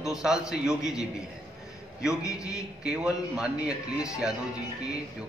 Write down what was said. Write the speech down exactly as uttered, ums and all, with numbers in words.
दो साल से योगी जी भी हैं। योगी जी केवल माननीय अखिलेश यादव जी के जो।